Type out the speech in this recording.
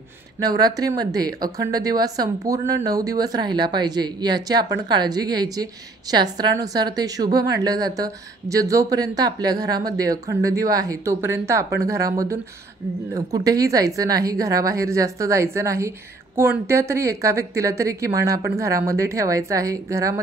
नवरात्रीमध्ये अखंड दिवा संपूर्ण 9 दिवस राहिला पाहिजे याची आपण काळजी घ्यायची. शास्त्रानुसार ते शुभ मानलं जातं. जोपर्यंत आपल्या घरामध्ये अखंड दिवा आहे तोपर्यंत आपण घरामधून कुठेही जायचं नाही, घराबाहेर जास्त जायचं नाही. कोणत्या तरी एका व्यक्तीला तरी किमान आपण घरामध्ये ठेवायचं आहे. घरामध्ये.